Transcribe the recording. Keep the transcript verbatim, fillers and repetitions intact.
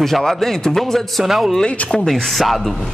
Já lá dentro, vamos adicionar o leite condensado.